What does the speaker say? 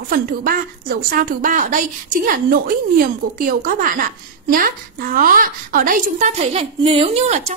Phần thứ ba, dấu sao thứ ba ở đây chính là nỗi niềm của Kiều các bạn ạ. Nhá. Đó, ở đây chúng ta thấy là nếu như là trong